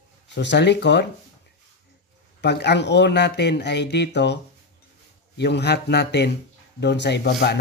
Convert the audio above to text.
So sa likod, pag ang O natin ay dito, yung hat natin doon sa ibaba.